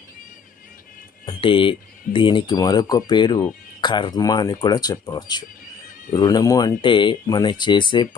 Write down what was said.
అంటే దీనికి మరొక పేరు కర్మ అని కూడా చెప్పవచ్చు. రుణము అంటే మనం చేసే.